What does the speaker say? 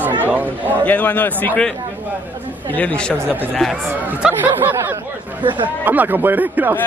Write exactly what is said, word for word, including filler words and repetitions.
You guys wanna know a secret? He literally shoves it up his ass. He told me. I'm not complaining. You know.